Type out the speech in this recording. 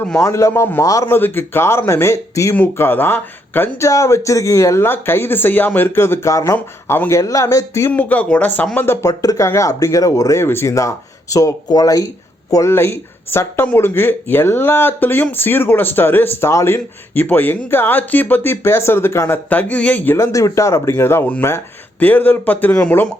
மாநிலமாக மாறினதுக்கு காரணமே திமுக தான். கஞ்சா வச்சிருக்கீங்க எல்லாம் கைது செய்யாமல் இருக்கிறதுக்கு காரணம் அவங்க எல்லாமே திமுக கூட சம்மந்தப்பட்டிருக்காங்க அப்படிங்கிற ஒரே விஷயம்தான். ஸோ கொலை, கொள்ளை, சட்டம் ஒழுங்கு எல்லாத்துலேயும் சீர்குலைச்சிட்டாரு ஸ்டாலின். இப்போ எங்கள் ஆட்சியை பற்றி பேசுறதுக்கான தகுதியை இழந்து விட்டார் அப்படிங்கிறதா உண்மை. தேர்தல் பத்திரங்கள் மூலம்.